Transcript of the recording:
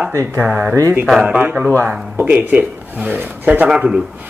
3 hari tanpa 3 hari. Keluhan. Oke, sip. Saya cerna dulu.